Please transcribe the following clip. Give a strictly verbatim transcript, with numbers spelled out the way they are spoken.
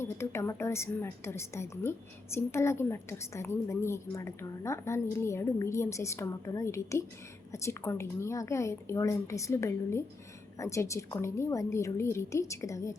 ಇವತ್ತು ಟೊಮೊಟೊ ರಸಮ್ ಮಾಡಿ ತೋರಿಸ್ತಾ ಇದ್ದೀನಿ. ಸಿಂಪಲ್ಲಾಗಿ ಮಾಡಿ ತೋರಿಸ್ತಾ ಇದ್ದೀನಿ. ಬನ್ನಿ ಹೇಗೆ ಮಾಡೋದು ನೋಡೋಣ. ನಾನು ಇಲ್ಲಿ ಎರಡು ಮೀಡಿಯಮ್ ಸೈಜ್ ಟೊಮೊಟೊನ ಈ ರೀತಿ ಹಚ್ಚಿಟ್ಕೊಂಡಿದ್ದೀನಿ. ಹಾಗೆ ಏಳೆಂಟು ಎಸಳು ಬೆಳ್ಳುಳ್ಳಿ ಜಜ್ಜಿಟ್ಕೊಂಡಿದ್ದೀನಿ. ಒಂದು ಈರುಳ್ಳಿ ಈ ರೀತಿ ಚಿಕ್ಕದಾಗಿ.